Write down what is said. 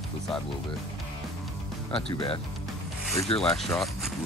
To the side a little bit. Not too bad. There's your last shot.